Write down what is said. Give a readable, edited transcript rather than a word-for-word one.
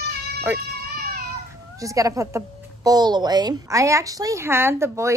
Or just gotta put the bowl away. I actually had the boys